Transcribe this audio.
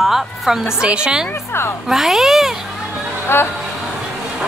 From the station. Right?